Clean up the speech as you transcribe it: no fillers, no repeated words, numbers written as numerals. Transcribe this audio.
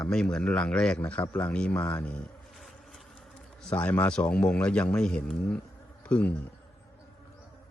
ไม่เหมือนรังแรกนะครับรังนี้มานี่ สายมา2 โมงแล้วยังไม่เห็นผึ้ง